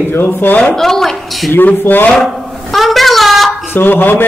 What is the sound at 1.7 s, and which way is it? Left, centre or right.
Speech, left.